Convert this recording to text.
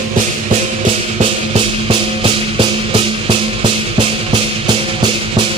(no speech)